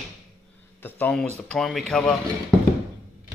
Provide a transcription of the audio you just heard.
The thong was the primary cover.